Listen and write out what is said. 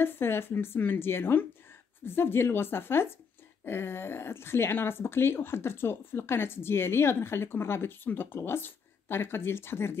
في المسمن ديالهم، بزاف ديال الوصفات. هاد الخليع أنا راه سبق لي وحضرته في القناة ديالي، غادي نخلي لكم الرابط في صندوق الوصف، الطريقة ديال التحضير.